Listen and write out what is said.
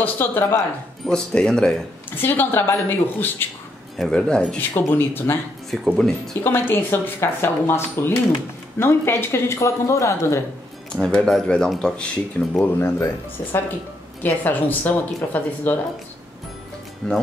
Gostou do trabalho? Gostei, Andréia. Você viu que é um trabalho meio rústico? É verdade. E ficou bonito, né? Ficou bonito. E como a intenção que ficasse algo masculino, não impede que a gente coloque um dourado, André. É verdade, vai dar um toque chique no bolo, né, Andréia? Você sabe que é essa junção aqui para fazer esse dourado? Não.